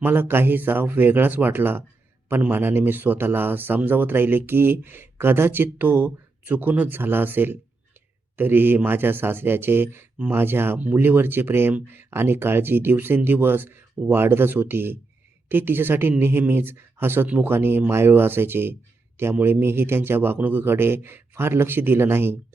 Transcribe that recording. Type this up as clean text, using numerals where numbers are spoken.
मला काहीसा वेगळाच वाटला. पण मनाने मी स्वतःला समजावत राहिले की कदाचित तो चुकूनच झाला असेल. तरीही माझ्या सासऱ्याचे माझ्या मुलीवरचे प्रेम आणि काळजी दिवसेंदिवस वाढतच होती. ते तिच्यासाठी नेहमीच हसतमुख आणि मायाळू असायचे. त्यामुळे मीही त्यांच्या वागणुकीकडे फार लक्ष दिलं नाही.